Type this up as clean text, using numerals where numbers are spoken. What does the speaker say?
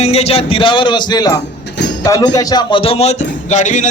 गंगेच्या तीरावर वसलेला तालुक्याच्या मधोमध गाढवी.